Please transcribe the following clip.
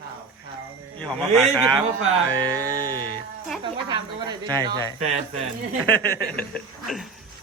มีของมาฝากครับ เฮ้ยมีของมาฝาก เอ้ย ใช่ใช่ แฟนแฟน